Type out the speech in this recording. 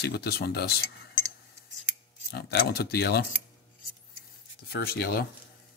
See what this one does. Oh, that one took the yellow. The first yellow.